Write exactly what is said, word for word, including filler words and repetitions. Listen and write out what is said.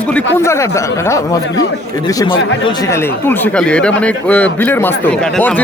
মাছগুলি কোন জায়গার কাকা মাছগুলি? এই দেশি মাছ? তুলসীখালী। তুলসীখালী। এটা মানে আহ, বিলের মাছ তো।